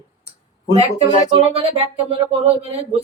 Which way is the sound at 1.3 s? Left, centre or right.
Right.